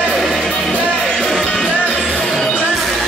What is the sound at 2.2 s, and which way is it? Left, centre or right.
Music, centre.